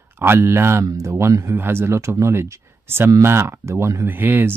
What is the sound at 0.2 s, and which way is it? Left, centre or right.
Speech, right.